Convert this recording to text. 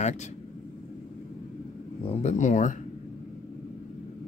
A little bit more.